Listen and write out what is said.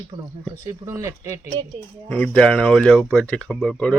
સીપડું હું તો સીપડું ને ટેટી. જાણે ઓલા ઉપરથી ખબર પડે.